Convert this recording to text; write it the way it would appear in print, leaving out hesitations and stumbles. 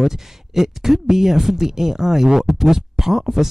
It could be a friendly AI, or it was part of a